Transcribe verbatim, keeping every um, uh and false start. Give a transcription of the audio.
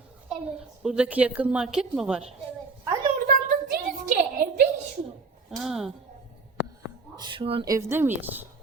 Evet. Buradaki yakın market mi var? Evet. Anne, oradan da değiliz ki. Evdeyiz şu an. Ha. Şu an evde miyiz?